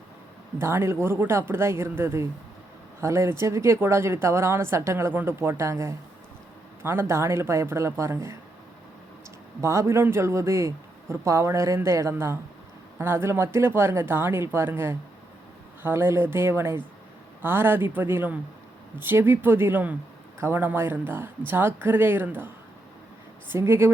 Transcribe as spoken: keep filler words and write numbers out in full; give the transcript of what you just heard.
தானியேலுக்கு ஒரு கூட்டம் அப்படி தான் இருந்தது. ஹல்லேலூயா. ஜெபிக்க கூடாதுன்னு சொல்லி தவறான சட்டங்களை கொண்டு போட்டாங்க. ஆனால் தானியேல் பயப்படலை பாருங்கள். பாபிலோன் சொல்வது ஒரு பாவம் நிறைந்த இடம்தான். ஆனால் அதில் மத்தியில் பாருங்கள், தானியேல் பாருங்கள், ஹல்லேலூயா, தேவனை ஆராதிப்பதிலும் ஜெபிப்பதிலும் கவனமாக இருந்தா, ஜாக்கிரதையாக இருந்தா. சிங்கக்கெபியில்.